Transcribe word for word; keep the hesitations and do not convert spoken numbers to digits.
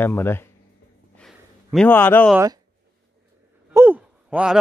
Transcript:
Em ở đây. Mỹ Hòa đâu rồi? Uh, Hòa đâu?